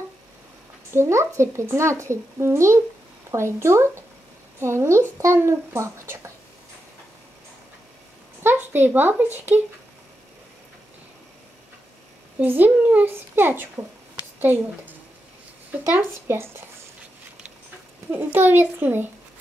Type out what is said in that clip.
12-15 дней пройдет, и они станут бабочкой. Каждой бабочке в зимнюю спячку встает и там спят до весны.